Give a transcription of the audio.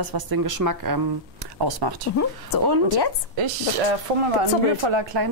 Was den Geschmack ausmacht. So, und jetzt? Ich fummel mal in mühevoller kleinen.